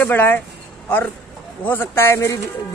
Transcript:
बढ़ाएं और हो सकता है मेरी।